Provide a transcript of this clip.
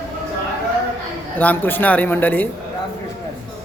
रामकृष्ण हरी मंडळी.